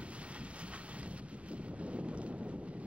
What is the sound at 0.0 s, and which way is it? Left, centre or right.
Wind noise, right.